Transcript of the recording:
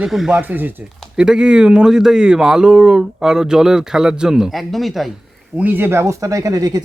দেখুন বার্ডস এসেছে। এটা কি মনোজিৎ দা আলোর আর জলের খেলার জন্য? একদমই তাই। উনি যে ব্যবস্থাটা এখানে রেখেছেন।